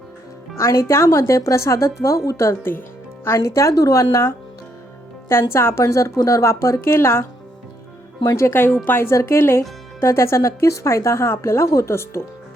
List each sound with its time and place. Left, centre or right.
0.5 s a woman's voice: left
2.0 s speech: left
5.3 s a woman's voice: left
9.0 s speech: left